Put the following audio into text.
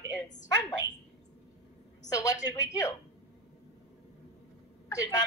Is friendly. So what did we do? Did Mom